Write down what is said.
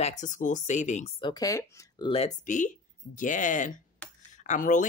Back to school savings. Okay, let's begin. I'm rolling.